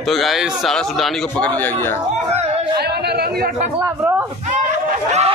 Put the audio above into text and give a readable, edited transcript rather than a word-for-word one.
तो गाइस सारा सुडानी को पकड़ लिया गया है।